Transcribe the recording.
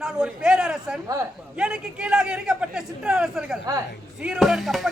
நான் ஒரு பேரரசன். எனக்கு கீழாக இருக்கப்பட்ட சிற்றரசர்கள் சீருடன் கப்ப.